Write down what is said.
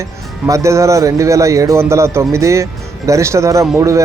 మధ్య ధర 2709, గరిష్ట ధర 3.